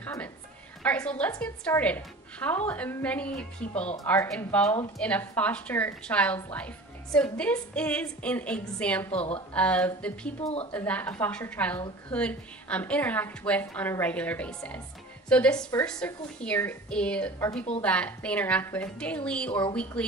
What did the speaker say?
Comments. All right, so let's get started. How many people are involved in a foster child's life? So this is an example of the people that a foster child could interact with on a regular basis. So this first circle here are people that they interact with daily or weekly.